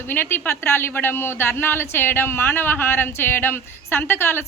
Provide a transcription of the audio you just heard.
వినతి పత్రాలు ఇవ్వడము, ధర్నాలు చేయడం, మానవహారం చేయడం, సంతకాల.